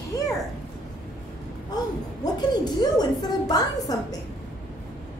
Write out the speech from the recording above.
Care. Oh, what can he do instead of buying something?